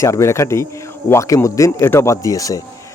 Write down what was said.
আরবি লেখাটি ওয়াকিমুদ্দিন, এটাও বাদ দিয়েছে।